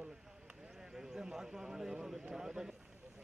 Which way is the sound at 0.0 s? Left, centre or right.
Centre.